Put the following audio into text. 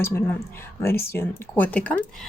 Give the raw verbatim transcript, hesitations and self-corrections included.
Розмірну версію котика.